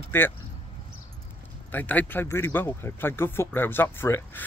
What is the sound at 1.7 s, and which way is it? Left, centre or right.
Speech, left.